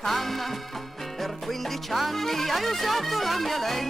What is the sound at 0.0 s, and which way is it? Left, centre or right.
Music, centre.